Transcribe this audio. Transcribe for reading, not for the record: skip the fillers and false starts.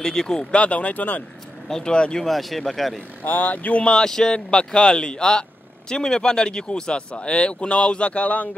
Ligi kuu. Brother, unaitwa nani? Naitwa Juma Sheikh Bakari. Juma Sheikh Bakari. Timu imepanda ligi kuu sasa. Kuna wauza karanga.